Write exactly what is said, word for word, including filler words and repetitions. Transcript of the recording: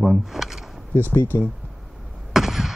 One. He's peeking.